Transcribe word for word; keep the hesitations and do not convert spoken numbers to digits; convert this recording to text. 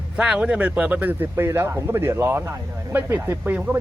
สร้างไว้เนี่ยไม่เปิดมาเป็นสิบปีแล้ว ผมก็ไม่เดือดร้อน ไม่ปิดสิบปีผมก็ไม่